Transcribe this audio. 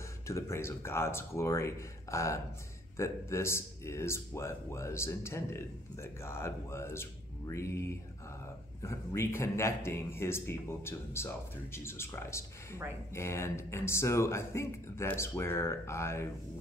to the praise of God's glory, that this is what was intended, that God was reconnecting his people to himself through Jesus Christ. Right. And so I think that's where I